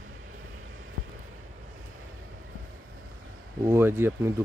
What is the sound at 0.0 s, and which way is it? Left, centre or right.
Vehicle, right.